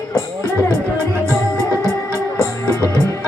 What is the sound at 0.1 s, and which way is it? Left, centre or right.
Music, left.